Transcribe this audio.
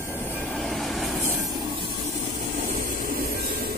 (no speech)